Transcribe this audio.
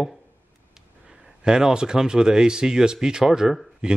And it also comes with an AC USB charger. You can